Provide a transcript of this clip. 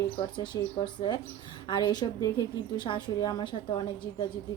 এই করছে সেই করছে। আর এসব দেখে কিন্তু শাশুড়ি আমার সাথে অনেক জিদাজিদি।